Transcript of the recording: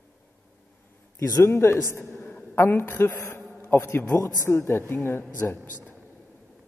Die Sünde ist Angriff auf die Wurzel der Dinge selbst.